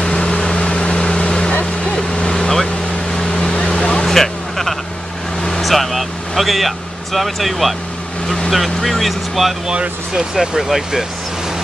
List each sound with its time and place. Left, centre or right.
0.0 s vehicle: left
4.1 s a sound: centre
5.4 s vehicle: centre
8.5 s speech: centre
9.7 s speech: centre